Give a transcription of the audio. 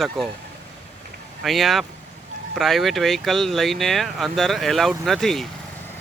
શકો. અહીંયા private vehicle લઈને અંદર એલાઉડ નથી.